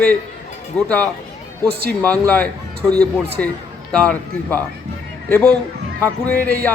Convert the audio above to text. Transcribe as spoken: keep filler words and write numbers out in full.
গোটা পশ্চিম বাংলায় ছড়িয়ে পড়ছে তার কৃপা এবং ঠাকুরের এই।